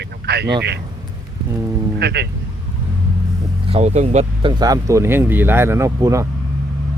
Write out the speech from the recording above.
ยังไข่อยู่ เนาะ เด้ เขาทั้งเบิดทั้งสามตัวนี่แห่งดีหลายแล้วเนาะปูเนาะ